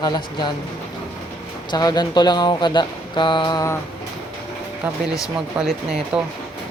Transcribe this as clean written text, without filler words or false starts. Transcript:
Kalas dyan. Tsaka ganito lang ako kabilis magpalit na ito.